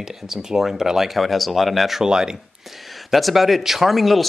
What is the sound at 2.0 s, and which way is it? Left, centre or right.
Speech, centre.